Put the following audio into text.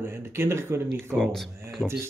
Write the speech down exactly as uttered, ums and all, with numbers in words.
En de kinderen kunnen niet komen. Klopt, klopt. Het is